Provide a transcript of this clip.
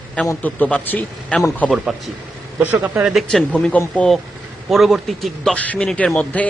এমন তথ্য পাচ্ছি, এমন খবর পাচ্ছি। দর্শক, আপনারা দেখছেন ভূমিকম্প পরবর্তী ঠিক 10 মিনিটের মধ্যে।